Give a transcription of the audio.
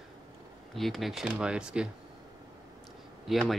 ये connection wires के, ये हमारी।